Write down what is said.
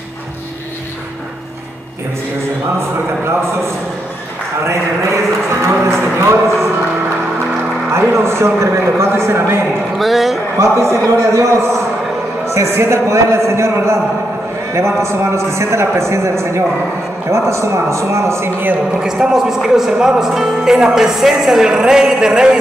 Bien, mis queridos hermanos, fuerte aplausos al Rey de Reyes, al Señor de Señores. Hay una unción tremenda. ¿Cuántos dicen amén? Amén. ¿Cuántos dicen gloria a Dios? Se siente el poder del Señor, ¿verdad? Levanta su mano, se siente la presencia del Señor. Levanta su mano sin miedo, porque estamos, mis queridos hermanos, en la presencia del Rey de Reyes.